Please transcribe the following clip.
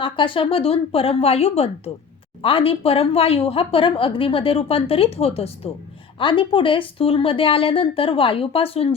आकाशामधून परमवायू बनतो आणि परमवायू हा परम अग्नीमध्ये रूपांतरित होत असतो आणि पुढे स्थूलमध्ये आल्यानंतर वायूपासून.